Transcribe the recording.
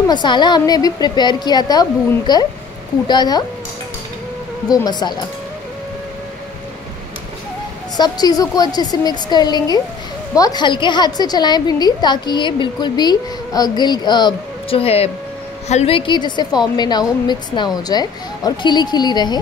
मसाला हमने अभी प्रिपेयर किया था, भून कर कूटा था वो मसाला। सब चीज़ों को अच्छे से मिक्स कर लेंगे। बहुत हल्के हाथ से चलाएं भिंडी ताकि ये बिल्कुल भी गिल जो है हलवे की जैसे फॉर्म में ना हो, मिक्स ना हो जाए और खिली खिली रहे।